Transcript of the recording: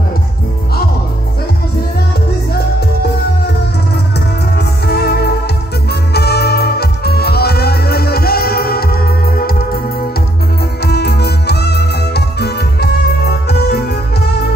Vamos, seguimos en el dice. Ay, ay, ay, ay, ay.